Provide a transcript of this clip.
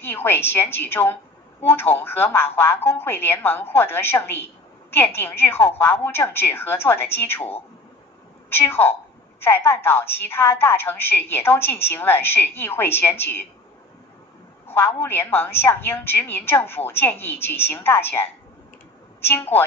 议会选举中，巫统和马华公会联盟获得胜利，奠定日后华巫政治合作的基础。之后，在半岛其他大城市也都进行了市议会选举。华巫联盟向英殖民政府建议举行大选。经过。